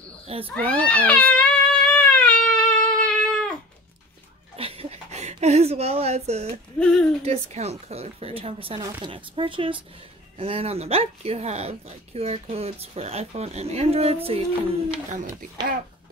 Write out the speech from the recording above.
As well as a discount code for 10% off the next purchase. And then on the back you have like QR codes for iPhone and Android, so you can download the app.